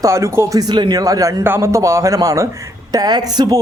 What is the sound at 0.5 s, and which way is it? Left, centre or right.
Speech, right.